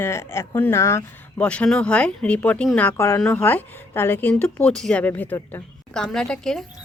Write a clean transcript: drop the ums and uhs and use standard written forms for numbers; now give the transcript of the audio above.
এখন না বসানো হয়, রিপোর্টিং না করানো হয়, তাহলে কিন্তু পচে যাবে ভেতরটা। গামলাটাকে।